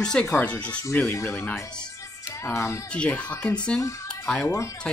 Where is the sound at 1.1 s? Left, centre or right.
Left.